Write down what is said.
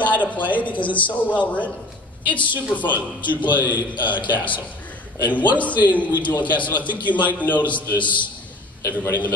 Guy to play because it's so well written. It's super fun to play Castle. And one thing we do on Castle, I think you might notice this, everybody in the